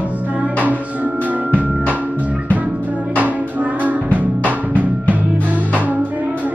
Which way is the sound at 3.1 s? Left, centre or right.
Right.